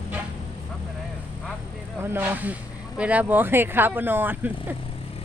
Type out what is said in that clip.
ครับไปไหนอ่ะครับนี่เด้อ เอานอน เวลาบอกให้ครับนอน